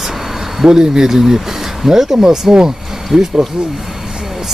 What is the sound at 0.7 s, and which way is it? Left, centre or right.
Speech, right.